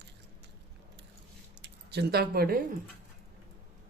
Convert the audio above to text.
చింతాకు పొడి.